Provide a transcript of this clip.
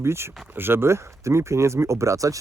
Żeby tymi pieniędzmi obracać.